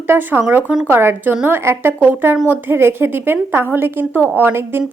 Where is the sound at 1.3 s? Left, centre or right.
Right.